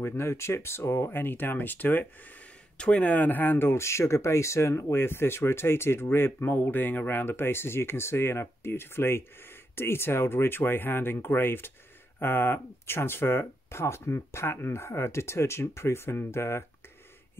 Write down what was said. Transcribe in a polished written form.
With no chips or any damage to it. Twin urn handled sugar basin with this rotated rib moulding around the base, as you can see, and a beautifully detailed Ridgeway hand engraved transfer pattern, detergent proof and